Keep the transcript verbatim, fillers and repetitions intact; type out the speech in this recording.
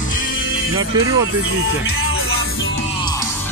Наперед идите.